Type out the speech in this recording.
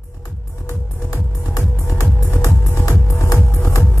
(no speech)